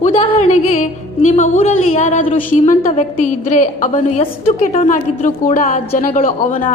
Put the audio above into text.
ಉದಾಹರಣೆಗೆ, ನಿಮ್ಮ ಊರಲ್ಲಿ ಯಾರಾದರೂ ಶ್ರೀಮಂತ ವ್ಯಕ್ತಿ ಇದ್ರೆ ಅವನು ಎಷ್ಟು ಕೆಟ್ಟವನಾಗಿದ್ರೂ ಕೂಡ ಜನಗಳು ಅವನ